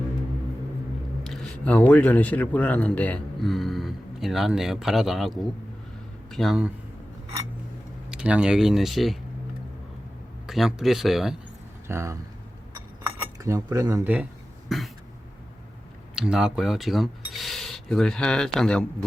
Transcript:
5일 전에 씨를 뿌려놨는데 나왔네요. 발화도 안 하고 그냥 여기 있는 씨 그냥 뿌렸어요. 자, 그냥 뿌렸는데 나왔고요. 지금 이걸 살짝 내가.